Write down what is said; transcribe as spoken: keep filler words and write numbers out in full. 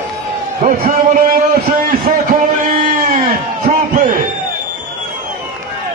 Da čujemo navijače iz Sokola i Ćupe.